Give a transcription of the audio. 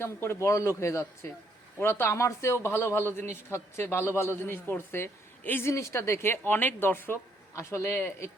Income করে বড় লোক হয়ে যাচ্ছে, ওরা তো আমার চেয়েও ভালো ভালো জিনিস খাচ্ছে, ভালো ভালো জিনিস পড়ছে। এই জিনিসটা দেখে অনেক দর্শক আসলে।